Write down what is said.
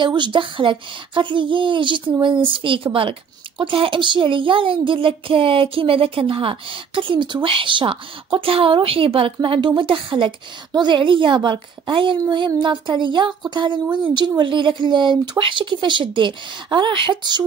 واش دخلك؟ قالت لي جيت نونس فيك برك. قلت لها امشي عليا لا ندير لك كيما ذاك النهار. قالت لي متوحشه. قلت لها روحي برك ما عنده ما دخلك، نوضي عليا برك. هيا المهم ناضت عليا، قلت لها وين نجي نوري لك المتوحشه كيفاش دير. راحت.